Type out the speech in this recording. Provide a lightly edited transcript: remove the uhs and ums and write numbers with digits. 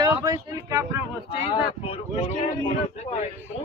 Eu vou explicar para vocês o transporte.